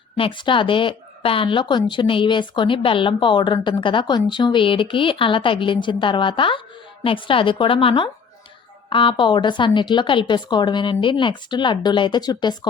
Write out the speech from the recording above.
Next అదే ప్యాన్లో కొంచెం నెయ్యి వేసుకొని బెల్లం పౌడర్ ఉంటుంది కదా, కొంచెం వేడికి అలా తగిలించిన తర్వాత నెక్స్ట్ అది కూడా మనం ఆ పౌడర్స్ అన్నిటిలో కలిపేసుకోవడమేనండి. నెక్స్ట్ లడ్డూలు అయితే చుట్టేసుకో.